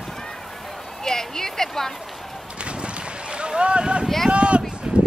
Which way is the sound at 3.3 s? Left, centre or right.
Right.